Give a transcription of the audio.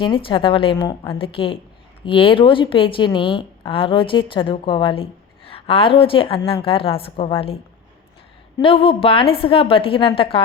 చదవలేము. అందుకే ఏ రోజు పేజీని ఆ రోజే చదువుకోవాలి, ఆ రోజే అందంగా రాసుకోవాలి. నువ్వు బానిసగా బతికినంత.